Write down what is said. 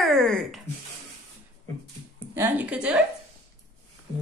Yeah, you could do it?